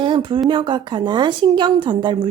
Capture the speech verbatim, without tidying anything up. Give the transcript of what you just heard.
불명확한 신경 전달.